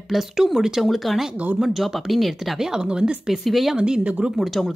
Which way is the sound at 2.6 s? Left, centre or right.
Centre.